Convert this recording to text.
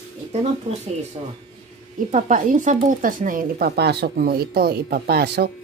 Ito ng proseso. Yung sa butas na yun, ipapasok mo ito, ipapasok.